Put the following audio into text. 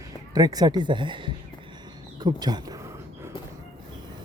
ट्रेकसाठीच आहे. खूप छान.